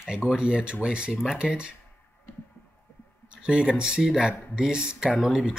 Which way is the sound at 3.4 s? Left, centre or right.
Centre.